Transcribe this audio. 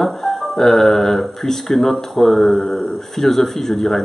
Puisque notre philosophie, je dirais,